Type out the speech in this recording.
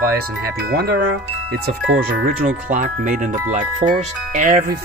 And Happy Wanderer. It's of course original clock made in the Black Forest. Everything.